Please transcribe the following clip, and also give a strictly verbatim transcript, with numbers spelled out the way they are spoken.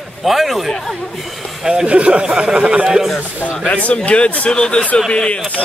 Finally! I like that California weed, Adam. That's some good civil disobedience.